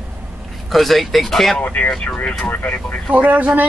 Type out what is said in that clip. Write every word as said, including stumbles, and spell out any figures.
Because they, they can't. I don't know what the answer is or if anybody's. Oh, there's an